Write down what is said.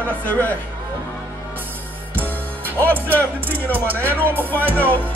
And I say, right. Observe the thing, you know, man. You know I'm find out.